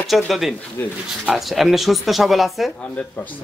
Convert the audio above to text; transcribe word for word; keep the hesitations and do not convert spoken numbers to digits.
চোদ্দ দিন। জি জি। আচ্ছা, এমনি সুস্থ সবল আছে? Hundred percent.